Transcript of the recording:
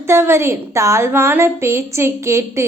அடுத்தவரின் தாழ்வான பேச்சைக் கேட்டு.